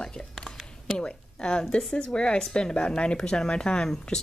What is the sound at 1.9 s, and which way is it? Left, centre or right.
Speech, left.